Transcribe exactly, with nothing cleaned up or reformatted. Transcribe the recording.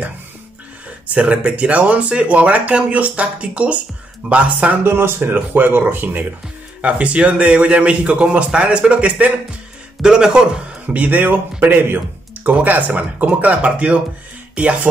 ¿Se repetirá once o habrá cambios tácticos basándonos en el juego rojinegro? Afición de Goya México, ¿cómo están? Espero que estén de lo mejor. Video previo, como cada semana, como cada partido y a